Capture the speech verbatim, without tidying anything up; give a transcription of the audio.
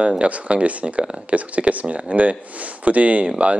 약속한 게 있으니까 계속 찍겠습니다. 근데 부디 많은